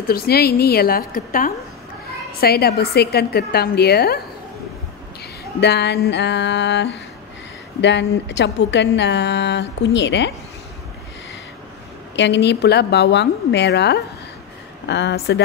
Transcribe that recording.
Seterusnya ini ialah ketam. Saya dah bersihkan ketam dia dan campurkan kunyit. Yang ini pula bawang merah. Sedang.